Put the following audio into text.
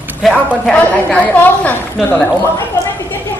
ធាក់កូនធាក់ឯកាយ កូនណា នៅតឡែអ៊ំ កូនឯងពីទៀត។